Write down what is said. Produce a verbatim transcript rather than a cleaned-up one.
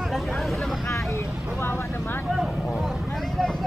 Sila makain. Kawawa naman. Oo.